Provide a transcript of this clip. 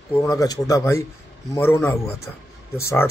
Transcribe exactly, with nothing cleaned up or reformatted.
Corona का छोटा भाई मरोना हुआ था, जो साठ।